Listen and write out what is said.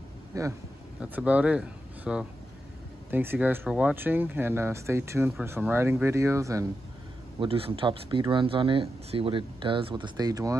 Yeah, that's about it. So thanks you guys for watching, and stay tuned for some riding videos, and we'll do some top speed runs on it, see what it does with the stage 1.